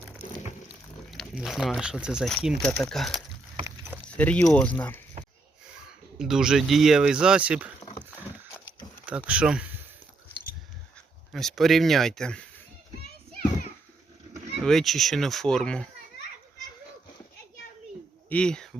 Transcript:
Не знаю, що це за хімка така серйозна. Дуже дієвий засіб. Так що ось порівняйте вичищену форму і